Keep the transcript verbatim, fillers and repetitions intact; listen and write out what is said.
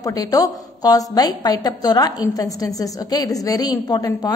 Potato caused by Phytophthora infestans. Okay, it is very important point.